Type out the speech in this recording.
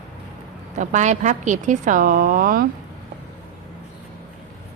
ต่อไปพับกลีบที่สอง